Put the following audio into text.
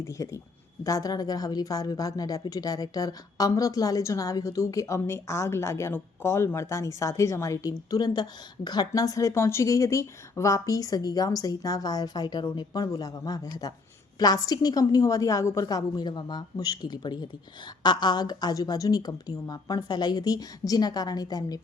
લીધી હતી. દાદરા નગર હવેલી ફાયર વિભાગના ડેપ્યુટી ડાયરેક્ટર અમરતલાલે જણાવ્યું હતું કે અમને આગ લાગ્યાનો કોલ મળતાની સાથે જ અમારી ટીમ તુરંત ઘટના સ્થળે પહોંચી ગઈ હતી. વાપી, સગીગામ સહિતના ફાયર ફાઇટરોને પણ બોલાવવામાં આવ્યા હતા. પ્લાસ્ટિકની કંપની હોવાથી આગ ઉપર કાબુ મેળવવામાં મુશ્કેલી પડી હતી. આ આગ આજુબાજુની કંપનીઓમાં પણ ફેલાઈ હતી, જેના કારણે તેમને